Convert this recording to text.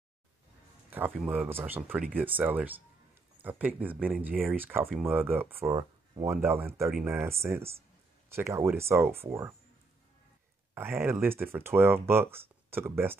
Coffee mugs are some pretty good sellers. I picked this Ben & Jerry's coffee mug up for $1.39. Check out what it sold for. I had it listed for 12 bucks, took a best